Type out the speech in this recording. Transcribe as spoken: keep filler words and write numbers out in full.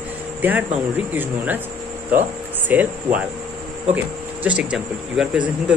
That boundary is known as the cell wall. Okay, just example, you are present in the